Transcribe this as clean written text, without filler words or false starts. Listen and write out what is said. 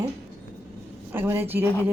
একবারে জিরে ভেজে।